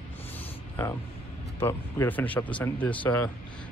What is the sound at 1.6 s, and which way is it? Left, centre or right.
Speech, centre.